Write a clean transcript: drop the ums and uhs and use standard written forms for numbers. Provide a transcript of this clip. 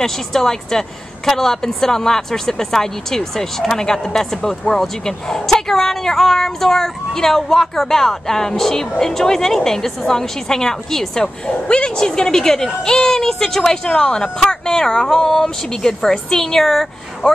She still likes to cuddle up and sit on laps or sit beside you too. So she kind of got the best of both worlds. You can take her around in your arms or walk her about. She enjoys anything just as long as she's hanging out with you. So we think she's going to be good in any situation at all, an apartment or a home. She'd be good for a senior or